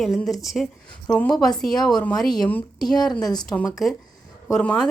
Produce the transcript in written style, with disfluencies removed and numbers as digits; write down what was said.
எழுந்திருச்சு ரொம்ப பசியாக ஒரு மாதிரி எம்டியாக இருந்தது ஸ்டொமக்கு. ஒரு மாதிரி.